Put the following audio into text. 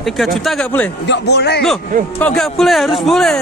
3 juta nggak boleh? Nggak boleh. Loh, kok nggak boleh? Harus boleh.